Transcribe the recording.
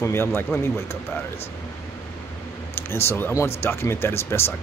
Me. I'm like, let me wake up out of this. And so I wanted to document that as best I